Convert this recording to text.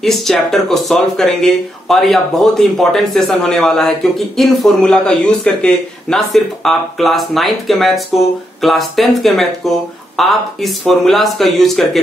इस चैप्टर को सॉल्व करेंगे और यह बहुत ही इंपॉर्टेंट सेशन होने वाला है, क्योंकि इन फॉर्मूला का यूज करके ना सिर्फ आप क्लास 9th के मैथ्स को, क्लास 10th के मैथ को आप इस फॉर्मूलाज का यूज करके।